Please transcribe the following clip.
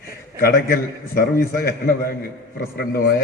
Kadakkal service സഹകരണ bank പ്രസിഡന്റുമായ.